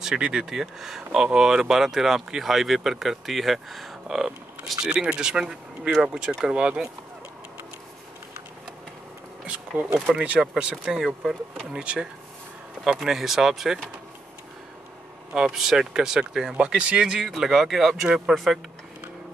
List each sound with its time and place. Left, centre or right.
0.0 s speech: centre
9.5 s speech: right; by 13.8 s centre
15.3 s speech: centre